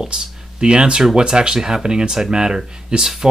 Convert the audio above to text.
The answer, what's actually happening inside matter, is far